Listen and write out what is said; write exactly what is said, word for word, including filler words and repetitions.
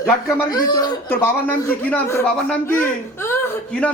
ঝাটকা মার के खींचो। তোর বাবার নাম কি? কি নাম তোর বাবার নাম কি? কি নাম?